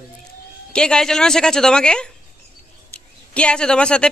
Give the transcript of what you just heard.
কে গাড়ি চালানো শেখাচ্ছে তোমাকে? কে আছে তোমার সাথে?